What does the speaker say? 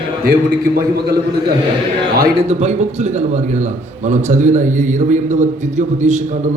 దేవునికి మహిమ కలుగును గాక. ఆయన యందు భయభక్తులు గలవారి ఎడల మనం చదివిన ఈ 28వ ద్వితీయోపదేశ కాండంలో.